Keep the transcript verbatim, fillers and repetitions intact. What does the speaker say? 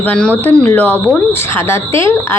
পরিমাণ মতন লবণ, সাদা তেল আর।